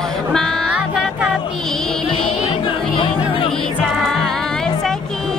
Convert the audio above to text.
माघ कपिली घुरी घुरी जाए सखी।